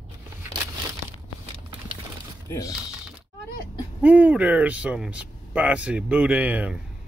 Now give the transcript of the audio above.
Yeah. Got it. Ooh, there's some spicy boudin.